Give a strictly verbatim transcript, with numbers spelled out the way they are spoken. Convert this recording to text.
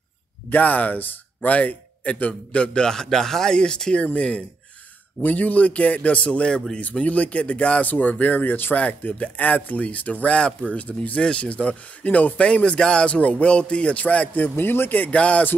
guys, right, at the, the, the, the highest tier men, when you look at the celebrities, when you look at the guys who are very attractive, the athletes, the rappers, the musicians, the, you know, famous guys who are wealthy, attractive, when you look at guys who